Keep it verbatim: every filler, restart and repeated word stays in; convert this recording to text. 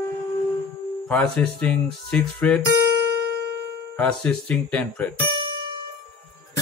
First string six fret, first string ten fret.